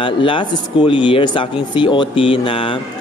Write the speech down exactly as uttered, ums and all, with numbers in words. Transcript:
Last school year sa aking C O T na.